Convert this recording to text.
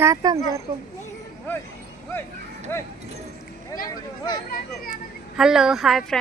Hello, hi friend.